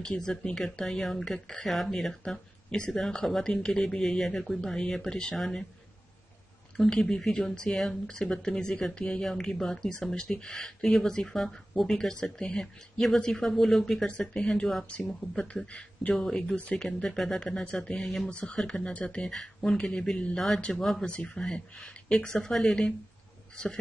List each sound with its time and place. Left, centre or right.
0.2 s speech: centre
6.8 s speech: centre